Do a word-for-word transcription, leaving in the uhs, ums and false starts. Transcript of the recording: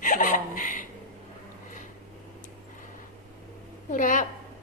ลอง และ